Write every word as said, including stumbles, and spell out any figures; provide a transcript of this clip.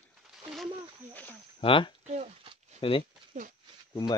Hah? Ini? Kumba.